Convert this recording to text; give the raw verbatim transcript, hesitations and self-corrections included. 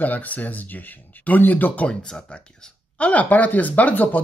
Galaxy S dziesięć. To nie do końca tak jest. Ale aparat jest bardzo podobny.